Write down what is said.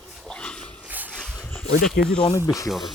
ওইটা কেজির অনেক বেশি হবে।